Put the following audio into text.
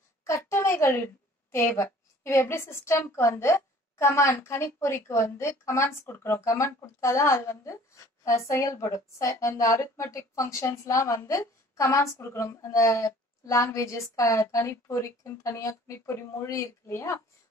கட்டளைகள் தேவை. இவ எப்படி சிஸ்டம்க்கு வந்து கமாண்ட், கணிப்பொறிக்கு வந்து கமாண்ட்ஸ் கொடுக்குறோம். கமாண்ட் கொடுத்தாதான் அது வந்து செயல்படும். அந்த அரித்மெட்டிக் ஃபங்க்ஷன்ஸ்லாம் வந்து கமாண்ட்ஸ் கொடுக்குறோம். அந்த லாங்குவேஜஸ், கணிப்பொறிக்குன்னு தனியாக கணிப்பொறி மொழி இருக்கு இல்லையா?